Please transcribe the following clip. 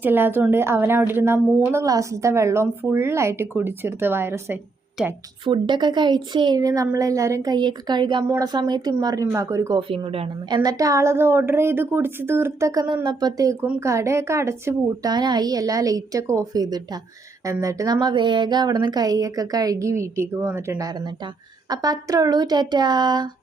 ഇല്ലാത്തതുകൊണ്ട് അവൻ അവിടെ ഇരുന്ന 3 ഗ്ലാസ്സിലത്തെ വെള്ളവും ഫുള്ളായിട്ട് കുടിച്ചെടുത്ത് വയറ് സെറ്റാക്കി. ഫുഡൊക്കെ കഴിച്ച് കഴിഞ്ഞ് നമ്മളെല്ലാവരും കൈയൊക്കെ കഴുകാൻ പോണ സമയത്ത് ഇമ്മ പറഞ്ഞു ഉമ്മാക്കൊരു കോഫിയും കൂടെ വേണമെന്ന്. എന്നിട്ട് ആളത് ഓർഡർ ചെയ്ത് കുടിച്ച് തീർത്തൊക്കെ നിന്നപ്പോഴത്തേക്കും കടയൊക്കെ അടച്ച് പൂട്ടാനായി, എല്ലാ ലൈറ്റൊക്കെ ഓഫ് ചെയ്തിട്ടാ. എന്നിട്ട് നമ്മ വേഗം അവിടെ നിന്ന് കൈയൊക്കെ കഴുകി വീട്ടിലേക്ക് പോന്നിട്ടുണ്ടായിരുന്നു കേട്ടാ. അപ്പം അത്രേ ഉള്ളൂ, ടാറ്റാ.